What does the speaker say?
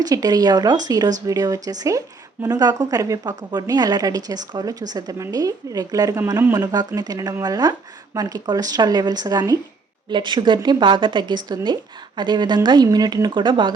చిట్టి రియా వ్లాగ్స్. ఈరోజు వీడియో వచ్చేసి మునగాకు కరివేపాకు పొడిని ఎలా రెడీ చేసుకోవాలో చూసేద్దామండి. రెగ్యులర్గా మనం మునగాకుని తినడం వల్ల మనకి కొలెస్ట్రాల్ లెవెల్స్ కానీ బ్లడ్ షుగర్ని బాగా తగ్గిస్తుంది. అదేవిధంగా ఇమ్యూనిటీని కూడా బాగా